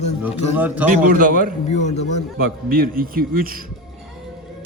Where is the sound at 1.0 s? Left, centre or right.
Right.